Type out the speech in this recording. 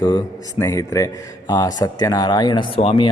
ಸ್ನೇಹಿತರೆ, ಆ ಸತ್ಯನಾರಾಯಣ ಸ್ವಾಮಿಯ.